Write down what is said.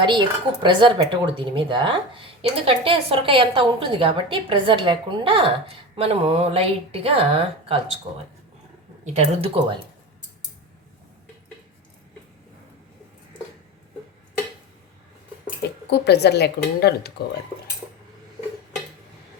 మరి ఎక్కువ ప్రెజర్ పెట్టకూడదు దీని మీద, ఎందుకంటే సొరకాయ అంతా ఉంటుంది కాబట్టి ప్రెజర్ లేకుండా మనము లైట్గా కాల్చుకోవాలి, ఇట్లా రుద్దుకోవాలి. ఎక్కువ ప్రెజర్ లేకుండా రుద్దుకోవాలి.